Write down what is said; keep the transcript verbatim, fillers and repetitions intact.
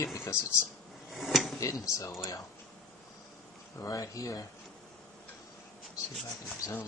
Because it's hidden so well. Right here, see if I can zoom.